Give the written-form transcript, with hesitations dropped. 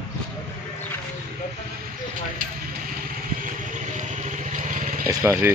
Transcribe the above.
यसमा चाहिँ।